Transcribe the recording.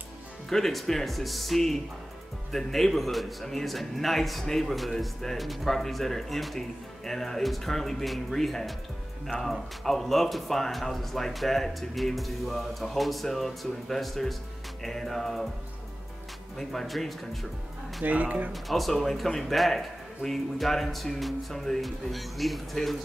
Good experience to see the neighborhoods. I mean, it's a nice neighborhoods that properties that are empty, and it was currently being rehabbed. I would love to find houses like that to be able to wholesale to investors and make my dreams come true. There you go. Also, when coming back, we got into some of the meat and potatoes.